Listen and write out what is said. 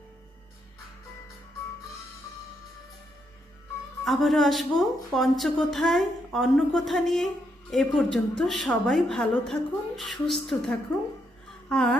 আবারও আসবো পঞ্চকথায় অন্য কথা নিয়ে। এ পর্যন্ত সবাই ভালো থাকুন, সুস্থ থাকুন আর।